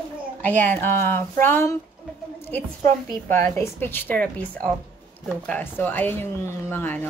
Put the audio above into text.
Ayan, it's from Pippa, the speech therapist of Lucas. So, ayan yung mga ano.